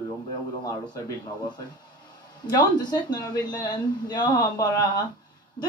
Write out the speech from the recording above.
Du om det, og hvordan er det å se bildene av deg selv? Jag har inte sett några bilder än. Jag har bara.